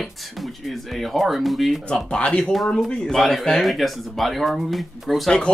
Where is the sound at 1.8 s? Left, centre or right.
Centre.